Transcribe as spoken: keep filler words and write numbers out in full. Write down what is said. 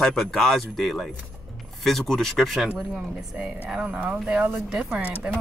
Type of guys you date, like physical description. What do you want me to say? I don't know. They all look different. They don't.